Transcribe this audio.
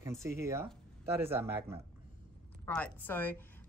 You can see here, that is our magnet. Right, so